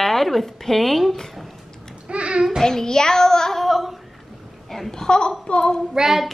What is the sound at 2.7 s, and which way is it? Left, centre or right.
Child singing, left.